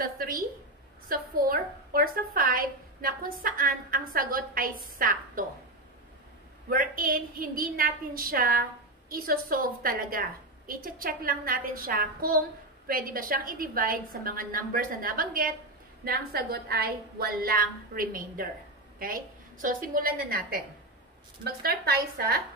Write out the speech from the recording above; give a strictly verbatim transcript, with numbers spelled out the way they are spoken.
Sa three, sa four, or sa five na kung saan ang sagot ay sakto. Wherein, hindi natin siya isosolve talaga. I-check lang natin siya kung pwede ba siyang i-divide sa mga numbers na nabanggit na ang sagot ay walang remainder. Okay? So, simulan na natin. Mag-start tayo sa